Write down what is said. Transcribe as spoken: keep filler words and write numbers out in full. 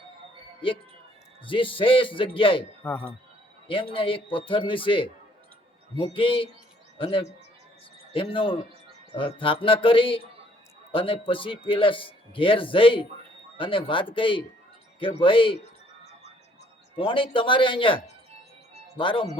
એક જે શ્રેષ્ઠ જગ્યાએ હા હા એમને એક પથ્થર નીચે મૂકી અને એમનો અ, સ્થાપના કરી અને પછી પેલા ઘેર જઈ અને વાત કહી કે ભાઈ, પોણી તમારે અહીંયા બારો.